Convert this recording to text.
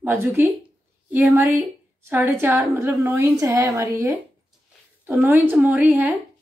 बाजू की। ये हमारी 4.5 मतलब 9 इंच है हमारी ये, तो 9 इंच मोरी है।